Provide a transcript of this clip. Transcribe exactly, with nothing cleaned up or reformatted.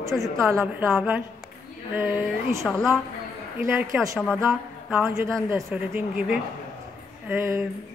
Çocuklarla beraber e, inşallah ileriki aşamada daha önceden de söylediğim gibi e,